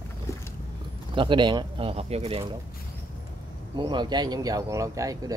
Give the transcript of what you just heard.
Nó cái đèn á, hoặc vô cái đèn đốt. Muốn mau cháy nhúng dầu, còn lâu cháy cứ để.